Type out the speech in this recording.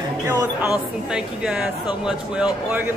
It was awesome. Thank you guys so much. Well organized.